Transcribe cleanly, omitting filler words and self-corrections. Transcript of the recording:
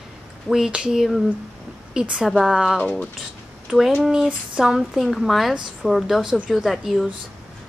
which it's about 20 something miles for those of you that use